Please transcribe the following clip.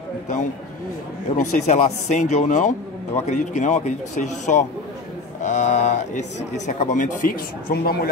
Então, eu não sei se ela acende ou não. Eu acredito que não, acredito que seja só esse acabamento fixo. Vamos dar uma olhada.